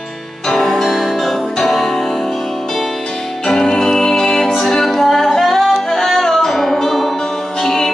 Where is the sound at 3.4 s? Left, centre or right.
Centre.